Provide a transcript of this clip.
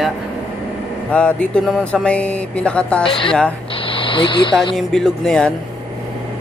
Dito naman sa may pinakataas niya, nakikita niyo yung bilog na yan.